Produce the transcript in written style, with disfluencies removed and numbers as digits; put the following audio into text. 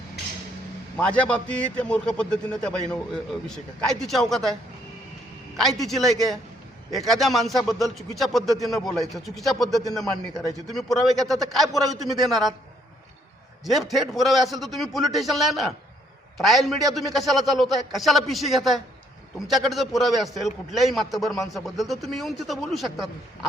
माझ्या बाबतीत त्या मूर्ख पद्धतीनं त्या बाईनं विषय काय, काय तिची अवकात आहे, काय तिची लायक आहे? एखाद्या माणसाबद्दल चुकीच्या पद्धतीनं बोलायचं, चुकीच्या पद्धतीनं मांडणी करायची. तुम्ही पुरावे घेता तर काय पुरावे तुम्ही देणार आहात? जे थेट पुरावे असेल तर तुम्ही पोलीस स्टेशनला आहे ना. ट्रायल मीडिया तुम्ही कशाला चालवताय, कशाला पिशी घेताय? तुमच्याकडे जर पुरावे असतील कुठल्याही मातबर माणसाबद्दल तर तुम्ही येऊन तिथं बोलू शकतात.